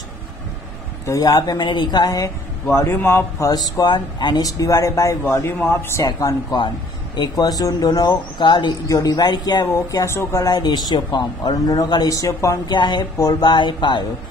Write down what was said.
तो यहाँ पे मैंने लिखा है volume of first cone and is divided by volume of second cone equals, उन दोनों का जो डिवाइड किया है वो क्या शो कर रहा है? Ratio form. और उन दोनों का रेशियो फॉर्म क्या है? 4/5।